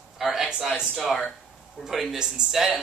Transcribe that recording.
Our xi star, we're putting this instead, and